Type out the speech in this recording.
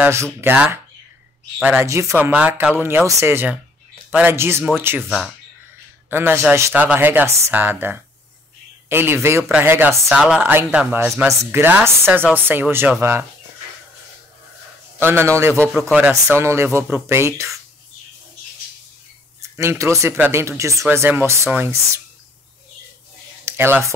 Julgar, para difamar, caluniar, ou seja, para desmotivar. Ana já estava arregaçada. Ele veio para arregaçá-la ainda mais, mas graças ao Senhor Jeová, Ana não levou para o coração, não levou para o peito, nem trouxe para dentro de suas emoções. Ela foi